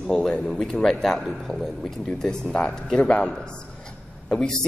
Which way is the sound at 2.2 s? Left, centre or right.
Centre.